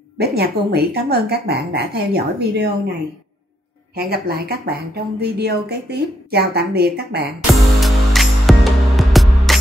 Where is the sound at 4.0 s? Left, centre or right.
Right.